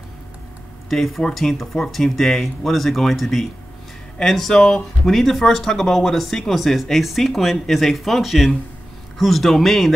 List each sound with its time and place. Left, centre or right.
0.8 s speech: centre